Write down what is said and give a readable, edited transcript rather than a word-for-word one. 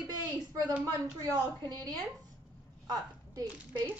Base for the Montreal Canadiens. Update base.